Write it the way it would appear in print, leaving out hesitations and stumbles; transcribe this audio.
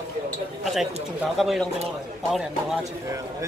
啊，在从头到尾拢做好，包连无法钱。